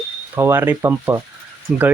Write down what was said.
फवारणी पंप.